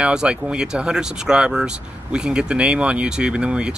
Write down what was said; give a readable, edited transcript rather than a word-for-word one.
Now is like when we get to 100 subscribers, we can get the name on YouTube, and then when we get